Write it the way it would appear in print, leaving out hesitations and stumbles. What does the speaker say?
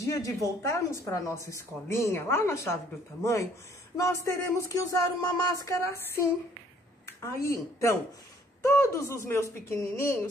Dia de voltarmos para a nossa escolinha, lá na Chave do Tamanho, nós teremos que usar uma máscara assim. Aí, então, todos os meus pequenininhos